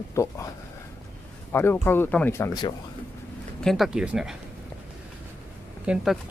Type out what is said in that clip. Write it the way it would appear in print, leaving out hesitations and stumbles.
と、あれを買うために来たんですよ。ケンタッキーですね。ケンタッ